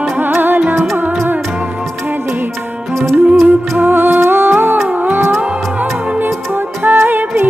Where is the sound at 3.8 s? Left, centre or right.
Right.